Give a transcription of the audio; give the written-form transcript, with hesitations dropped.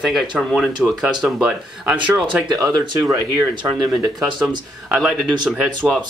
Think I turned one into a custom, but I'm sure I'll take the other two right here and turn them into customs. I'd like to do some head swaps.